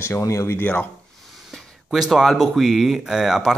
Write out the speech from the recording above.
Io vi dirò. Questo albo qui, a parte